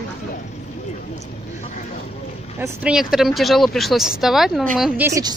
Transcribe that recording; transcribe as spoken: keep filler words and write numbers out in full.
Я смотрю, некоторым тяжело пришлось вставать, но мы в десять часов.